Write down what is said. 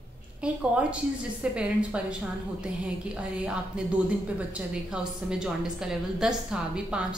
एक और चीज़ जिससे पेरेंट्स परेशान होते हैं कि अरे आपने 2 दिन पे बच्चा देखा, उस समय जॉन्डिस का लेवल 10 था, अभी 5।